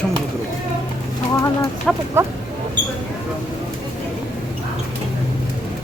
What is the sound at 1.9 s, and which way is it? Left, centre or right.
Speech, centre.